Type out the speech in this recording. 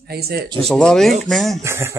How you say it? There's a lot of ink, man.